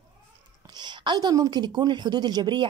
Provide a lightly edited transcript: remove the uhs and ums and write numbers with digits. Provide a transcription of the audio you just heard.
أيضا ممكن يكون الحدود الجبرية.